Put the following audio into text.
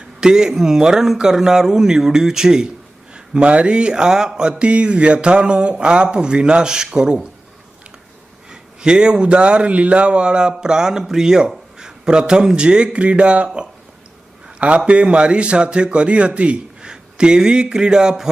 તે મરણ કરનારું નીવડ્યું છે. મારી આ અતિ વ્યથાનો આપ વિનાશ કરો. હે ઉદાર લીલાવાળા પ્રાણપ્રિય, પ્રથમ જે ક્રીડા આપે મારી સાથે કરી હતી તેવી ક્રીડા.